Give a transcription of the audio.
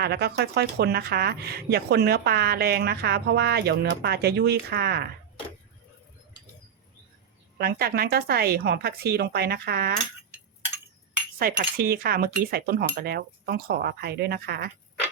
แล้วก็ค่อยๆคนนะคะ อย่าคนเนื้อปลาแรงนะคะ เพราะว่าเดี๋ยวเนื้อปลาจะยุ่ยค่ะ หลังจากนั้นก็ใส่หอมผักชีลงไปนะคะ ใส่ผักชีค่ะ เมื่อกี้ใส่ต้นหอมไปแล้ว ต้องขออภัยด้วยนะคะ